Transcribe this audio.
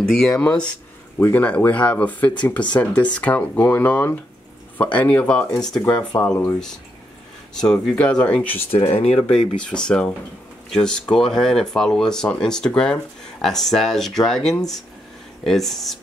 DM us. We have a 15% discount going on for any of our Instagram followers. So if you guys are interested in any of the babies for sale, just go ahead and follow us on Instagram at Saj Dragons. It's